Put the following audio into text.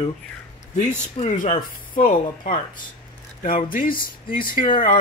These sprues are full of parts. Now these here are